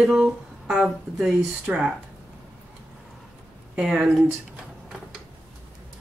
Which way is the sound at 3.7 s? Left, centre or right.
Centre.